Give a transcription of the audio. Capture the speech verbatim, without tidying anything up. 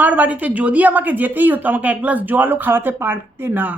বাড়িতে যদি আমাকে যেতেই হতো, আমাকে এক গ্লাস জলও খাওয়াতে পারতে না।